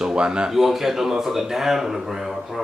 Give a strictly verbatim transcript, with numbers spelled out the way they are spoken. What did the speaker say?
So why not? You won't catch no motherfucker dime on the ground, I promise.